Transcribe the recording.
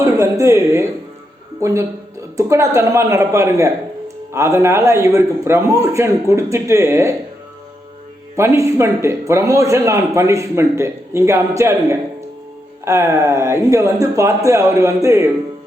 அவர் வந்து கொஞ்சம் துக்கடாத்தனமாக நடப்பாருங்க. அதனால் இவருக்கு ப்ரமோஷன் கொடுத்துட்டு punishment, promotion on punishment இங்கே அமிச்சாருங்க. இங்கே வந்து பார்த்து அவர் வந்து